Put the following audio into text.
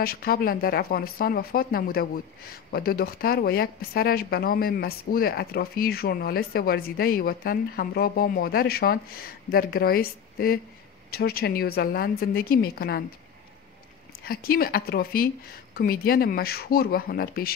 قبلا در افغانستان وفات نموده بود و دو دختر و یک پسرش به نام مسعود اطرافی، ژورنالیست ورزیده وطن، همراه با مادرشان در کرایست چرچ نیوزلند زندگی می کنند. حکیم اطرافی، کمدین مشهور و هنرپیشه.